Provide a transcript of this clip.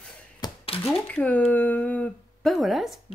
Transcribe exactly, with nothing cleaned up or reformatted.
Donc, euh, bah voilà.